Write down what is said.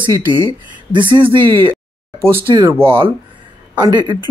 CT, this is the posterior wall, and it